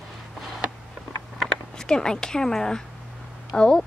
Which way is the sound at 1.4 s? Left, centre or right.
Centre.